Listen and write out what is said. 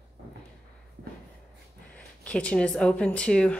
Kitchen is open to